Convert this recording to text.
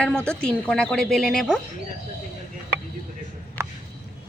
মতো তিন কোনা করে বেলে নেব।